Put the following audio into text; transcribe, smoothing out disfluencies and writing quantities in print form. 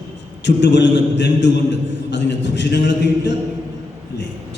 ചുട്ടുപൊള്ളുന്ന ദണ്ടുകൊണ്ട് അതിനെ ഭൂഷണങ്ങളൊക്കെ ഇട്ട്, അല്ലേ?